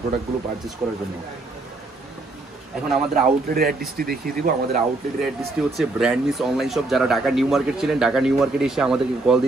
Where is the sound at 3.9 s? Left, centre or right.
Right.